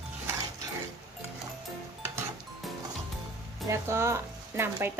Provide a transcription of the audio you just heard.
แล้วก็นำไป